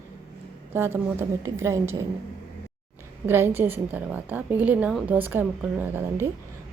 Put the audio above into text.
తర్వాత మూత పెట్టి గ్రైండ్ చేయండి. గ్రైండ్ చేసిన తర్వాత మిగిలిన దోసకాయ ముక్కలు ఉన్నాయి కదండి.